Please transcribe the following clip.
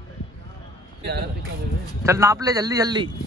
चल नाप ले जल्दी जल्दी।